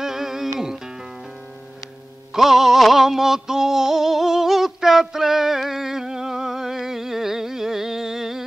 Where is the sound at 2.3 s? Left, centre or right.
Centre.